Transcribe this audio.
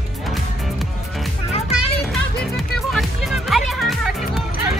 अरे हाँ।